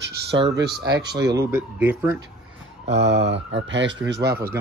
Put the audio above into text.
Service actually a little bit different. Our pastor and his wife was gone.